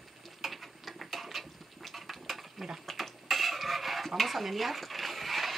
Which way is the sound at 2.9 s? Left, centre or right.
Centre.